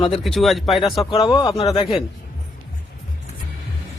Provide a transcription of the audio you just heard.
আপনাদের কিছু আজ পায়রা শখ করাবো, আপনারা দেখেন।